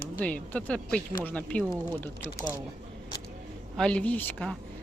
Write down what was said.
Де? То це пить можна півгоду цю каву. А львівська.